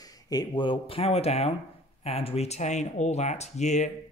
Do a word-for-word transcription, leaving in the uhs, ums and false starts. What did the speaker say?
It will power down and retain all that year.